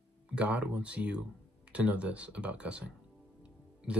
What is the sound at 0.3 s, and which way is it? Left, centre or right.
Speech, right.